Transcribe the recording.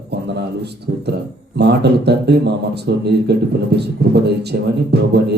వందనాలు, స్తోత్రాలు. మాటలు తండ్రి మా మనసులో నీరు కట్టి ఫలింపేసి కృప దయచేయమని ప్రభు.